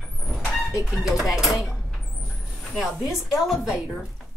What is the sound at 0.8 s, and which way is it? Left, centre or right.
A woman's voice, centre.